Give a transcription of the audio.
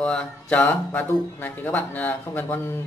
Trở và tụ này thì các bạn không cần quan.